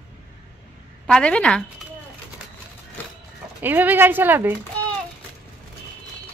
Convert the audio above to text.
পা দেবে না? এইভাবে গাড়ি চালাবে?